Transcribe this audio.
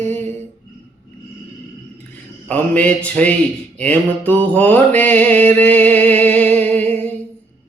અમે છઈ એમ તું હોને રે.